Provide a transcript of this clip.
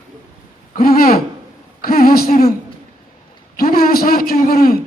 그리고 그 열쇠는 두 명의 사업주 이거를.